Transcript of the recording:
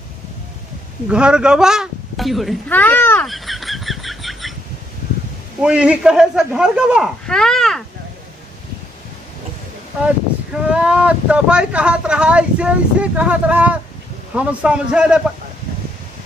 घर गवा? हाँ। वो यही कहे से घर गवा? हाँ। अच्छा, तबई कहत रहा, ऐसे ऐसे कहत रहा, हम समझे नहीं।